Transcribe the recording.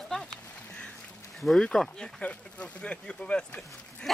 Марійка. Треба буде його вести.